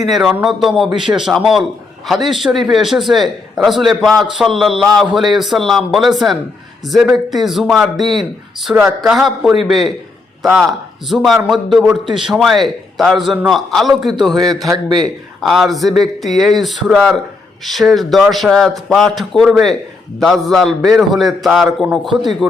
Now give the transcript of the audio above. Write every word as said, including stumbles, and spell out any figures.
দিনের অন্যতম বিশেষ আমল। হাদিস শরীফে এসেছে, রাসুলে পাক সাল্লাল্লাহু আলাইহি সাল্লাম বলেছেন, যে ব্যক্তি জুমার দিন সূরা কাহাফ পড়িবে, তা জুমার মধ্যবর্তী সময়ে তার জন্য আলোকিত হয়ে থাকবে। আর যে ব্যক্তি এই সূরার শেষ দশ আয়াত পাঠ করবে, দাজ্জাল বের হলে তার কোনো ক্ষতি।